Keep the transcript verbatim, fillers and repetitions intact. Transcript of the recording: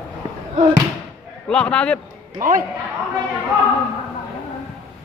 លោះកណ្ដាលទៀត មក។